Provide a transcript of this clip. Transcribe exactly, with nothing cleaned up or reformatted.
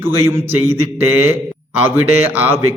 ക്കുകയും ചെയ്തിട്ടേ അവിടെ ആ വ്യക്തി.